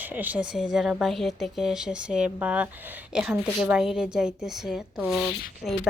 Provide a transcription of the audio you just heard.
এসেছে, যারা বাইরে থেকে এসেছে বা এখান থেকে বাইরে যাইতেছে, তো এই।